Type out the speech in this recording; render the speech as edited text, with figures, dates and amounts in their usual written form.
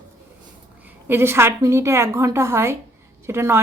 এই যে 60 মিনিটে 1 ঘন্টা হয়, সেটা 9।